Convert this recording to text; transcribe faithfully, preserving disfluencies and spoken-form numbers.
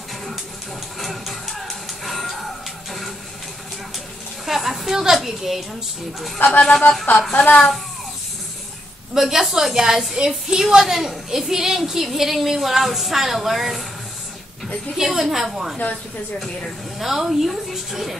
Crap, I filled up your gauge. I'm stupid. Ba-ba-da-ba-ba-ba-da. But guess what, guys? If he wasn't, if he didn't keep hitting me when I was trying to learn, he wouldn't have won. No, it's because you're a hater. No, you were just cheating.